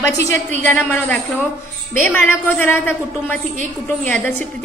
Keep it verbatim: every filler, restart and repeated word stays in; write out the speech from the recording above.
પછી છે ત્રીજા નંબરનો દાખલો. બે બાળકો ધરાવતા કુટુંબમાંથી એક કુટુંબ યાદચ્છિક રીતે.